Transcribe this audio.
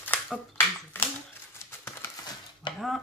Hop, voilà.